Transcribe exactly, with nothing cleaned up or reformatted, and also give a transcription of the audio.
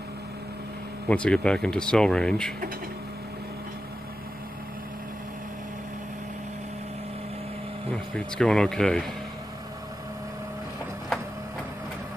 Once I get back into cell range. I think it's going okay.